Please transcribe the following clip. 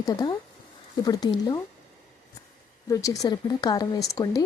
కదా. ఇప్పుడు దీనిలో రుచికి సరిపడా కారం వేసుకోండి.